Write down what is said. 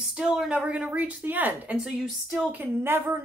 Still are never going to reach the end. And so you still can never